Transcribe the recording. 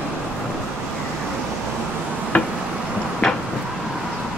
(no speech)